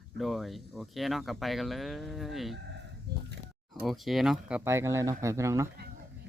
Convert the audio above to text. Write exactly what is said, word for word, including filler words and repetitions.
โดยโอเคเนาะก็ไปกันเลย โอเคเนาะก็ไปกันเลยเนาะพ่อแม่พี่น้องเนาะ